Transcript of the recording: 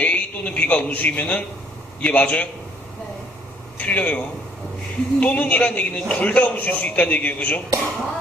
A 또는 B가 음수이면은 얘 맞아요? 네. 틀려요. 또는이란 얘기는 둘 다 음수일 수 있다는 얘기예요. 그죠?